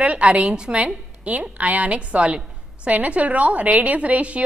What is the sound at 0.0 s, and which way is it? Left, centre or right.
A woman's voice, right.